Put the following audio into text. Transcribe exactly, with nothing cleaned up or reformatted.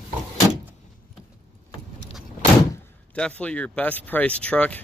Definitely your best price truck.